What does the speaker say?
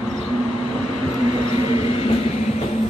(no speech)